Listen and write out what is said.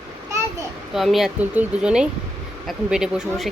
তো আমি আর তুলতুল দুজনেই এখন বেডে বসে বসে।